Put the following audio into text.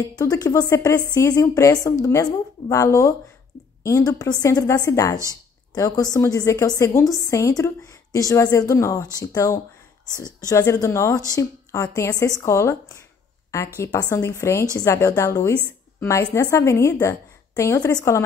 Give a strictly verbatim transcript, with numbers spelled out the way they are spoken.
Tudo que você precisa em um preço do mesmo valor indo para o centro da cidade. Então, eu costumo dizer que é o segundo centro de Juazeiro do Norte. Então, Juazeiro do Norte, ó, tem essa escola aqui passando em frente, Isabel da Luz, mas nessa avenida tem outra escola.